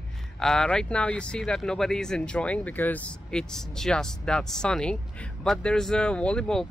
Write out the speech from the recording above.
Right now you see that nobody is enjoying because it's just that sunny, but there's a volleyball